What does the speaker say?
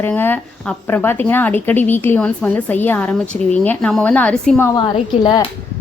அப்புறம் பார்த்தீங்கன்னா அடிக்கடி வீக்லி ஒன்ஸ் வந்து செய்ய ஆரம்பிச்சிருவீங்க. நம்ம வந்து அரிசி மாவு அரைக்கல.